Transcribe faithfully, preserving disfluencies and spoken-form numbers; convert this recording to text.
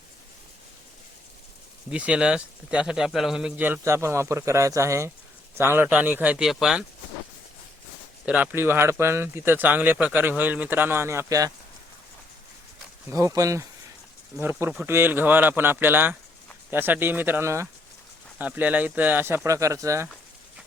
दिसेलच. तर त्यासाठी आपल्याला ह्युमिक जेलचा पण वापर करायचा आहे. चांगलं टॉनिक आहे ते पण. तर आपली वाढ पण तिथं चांगल्या प्रकारे होईल मित्रांनो आणि आपल्या गहू पण भरपूर फुटवेल गव्हाला पण आपल्याला. त्यासाठी मित्रांनो, आपल्याला इथं अशा प्रकारचं.